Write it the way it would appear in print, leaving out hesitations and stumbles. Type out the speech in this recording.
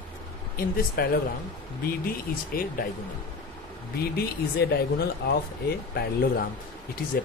In this parallelogram, BD is a diagonal. BD is a diagonal of a parallelogram. It is a